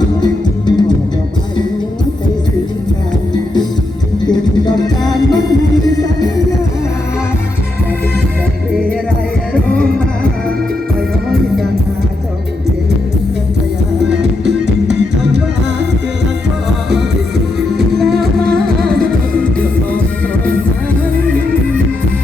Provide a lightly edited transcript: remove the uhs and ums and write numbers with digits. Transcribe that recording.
ดอกไม้หัวใจสีกัน เก็บดอกจานมันให้สัญญา กันเรไรร้องมา ไปน้อยกันหาจ้องเห็นกันพยา คำว่าคือรักบริสุทธิ์แล้วมาสะดุดหยุดลงตรงนั้น